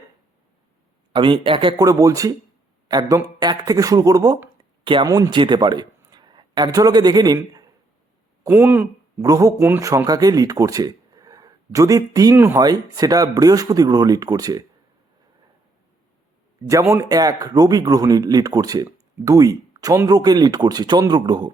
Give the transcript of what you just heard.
আমি এক এক করে বলছি, একদম এক থেকে শুরু করব, কেমন যেতে পারে। এক ঝলকে দেখে নিন কোন গ্রহ কোন সংখ্যাকে লিড করছে। যদি 3 হয় সেটা বৃহস্পতি গ্রহ লিড করছে। যেমন 1 রবি গ্রহ লিড করছে, 2 চন্দ্রকে লিড করছে, চন্দ্রগ্রহ।